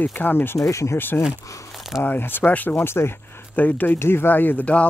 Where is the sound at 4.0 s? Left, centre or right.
Left.